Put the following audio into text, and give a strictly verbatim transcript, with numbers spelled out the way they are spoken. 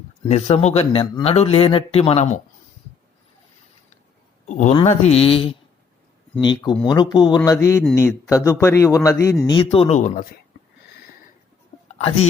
నిజముగా నిన్నడు లేనట్టి మనము ఉన్నది నీకు మునుపు ఉన్నది, నీ తదుపరి ఉన్నది, నీతోనూ ఉన్నది. అది.